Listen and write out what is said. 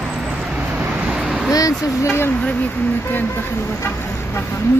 لا ننساوش الجالية المغربية في المكان داخل الوطن خارج الوطن.